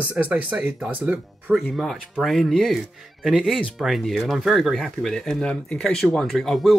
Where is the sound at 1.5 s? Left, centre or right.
Centre.